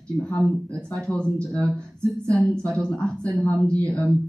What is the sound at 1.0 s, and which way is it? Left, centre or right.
Speech, centre.